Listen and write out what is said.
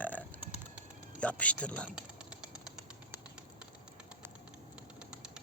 Yapıştır lan.